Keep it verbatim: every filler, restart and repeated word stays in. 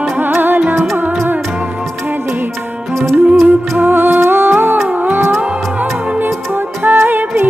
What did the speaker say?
আমার খেলে অনুক্ষণ, কোথায়।